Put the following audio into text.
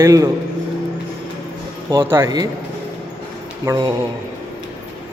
రైళ్ళు పోతాయి. మనం.